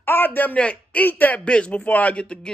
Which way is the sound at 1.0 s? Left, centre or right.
Left.